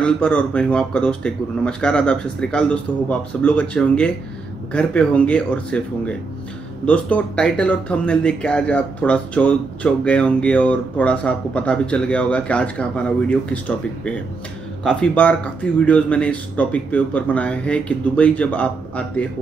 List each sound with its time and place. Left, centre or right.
0.0 s speech: centre